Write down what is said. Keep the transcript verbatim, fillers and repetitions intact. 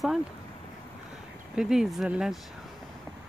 بدي يتزلج.